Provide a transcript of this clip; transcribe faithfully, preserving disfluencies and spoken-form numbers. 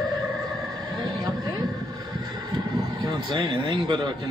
Anything up there? Can't see anything, but I can.